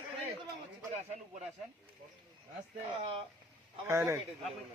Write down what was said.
উপরে আসেন, উপরে আসেন। হ্যাঁ, নেন।